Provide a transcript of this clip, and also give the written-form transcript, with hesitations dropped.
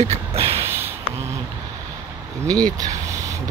Имеет.